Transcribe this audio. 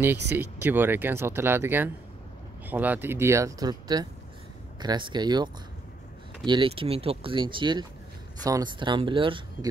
Nexia 2 bor ekan sotiladigan. Holati ideal turibdi. Kraska yo'q. Yili 2009-yil, Sonis Tramblyor.